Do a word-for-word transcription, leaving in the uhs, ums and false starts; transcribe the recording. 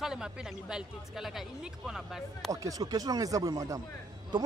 Salema mpe na mibali te, etikalaka unique mpo na basi. Ok, ce que question nanga eza boye, madame.